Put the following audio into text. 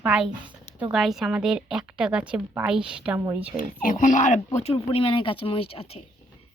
22। তো গাইস, আমাদের একটা গাছে 22টা মরিচ হয়েছে। এখনো আর প্রচুর পরিমাণে কাঁচামরিচ আছে।